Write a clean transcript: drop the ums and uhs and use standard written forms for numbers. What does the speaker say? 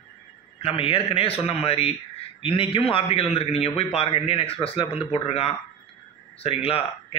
நம்ம ஏற்கனவே சொன்ன மாதிரி இன்றைக்கும் ஆர்டிக்கல் வந்திருக்கு, நீங்கள் போய் பாருங்கள். இந்தியன் எக்ஸ்பிரஸில் வந்து போட்டிருக்கான், சரிங்களா?